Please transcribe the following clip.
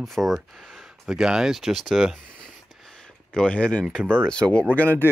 For the guys just to go ahead and convert it. So what we're going to do